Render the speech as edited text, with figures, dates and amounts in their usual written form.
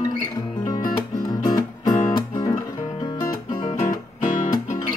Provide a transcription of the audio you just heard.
(no speech)